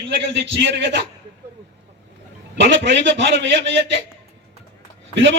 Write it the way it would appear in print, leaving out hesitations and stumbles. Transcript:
ఇళ్ళకి తెచ్చి ఇయ్యరు కదా, మళ్ళీ ప్రజల భారం వేయాలి అంటే.